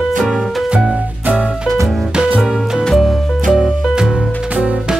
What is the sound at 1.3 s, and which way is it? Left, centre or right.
Music, right.